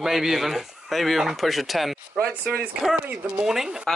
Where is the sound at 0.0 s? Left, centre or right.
Centre.